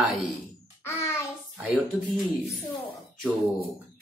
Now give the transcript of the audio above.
I. I অর্থ কি? চোখ।